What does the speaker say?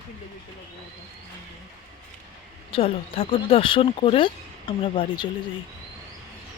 চলো ঠাকুর দর্শন করে আমরা বাড়ি চলে যাই।